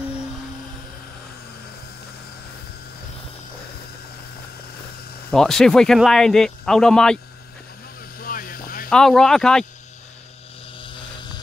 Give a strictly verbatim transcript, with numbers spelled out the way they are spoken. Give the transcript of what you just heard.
Right, see if we can land it. Hold on, mate. I'm not gonna fly yet, mate. Oh, right, okay.